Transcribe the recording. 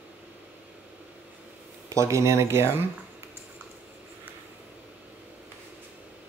Plugging in again.